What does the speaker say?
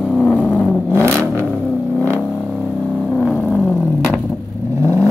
(no speech)